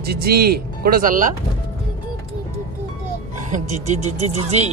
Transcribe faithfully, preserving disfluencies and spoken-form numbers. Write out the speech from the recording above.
जिजी कुठं चालला? जिजी जिजी जिजी.